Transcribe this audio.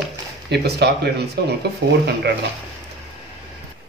இப்போ ஸ்டாக் கிளியரன்ஸில் உங்களுக்கு 400 தான்.